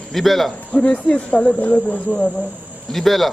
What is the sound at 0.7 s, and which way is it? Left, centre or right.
Speech, left.